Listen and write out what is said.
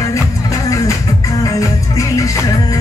കാലത്തിൽ.